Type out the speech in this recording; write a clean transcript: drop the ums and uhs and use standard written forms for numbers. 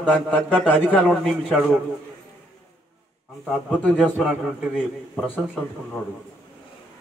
దానికి తగ్గట్టు అధికారులను నియమించాడు. అంత అద్భుతం చేస్తున్నటువంటిది ప్రశంసలు అందుకుంటున్నాడు.